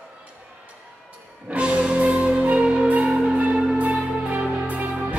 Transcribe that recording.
(no speech)